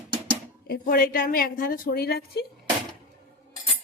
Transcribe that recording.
এরপর এটা আমি একধারে সরিয়ে রাখছি।